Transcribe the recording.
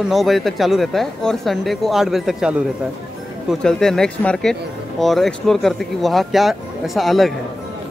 9 बजे तक चालू रहता है और संडे को 8 बजे तक चालू रहता है। तो चलते हैं नेक्स्ट मार्केट और एक्सप्लोर करते कि वहाँ क्या ऐसा अलग है।